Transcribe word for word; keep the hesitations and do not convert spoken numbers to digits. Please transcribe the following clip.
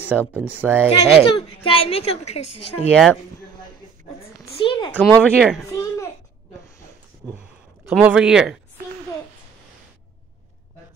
Up and say, hey. Did I make a, did I make up a Christmas song? Yep. Sing it. Come over here. Sing it. Come over here. Sing it.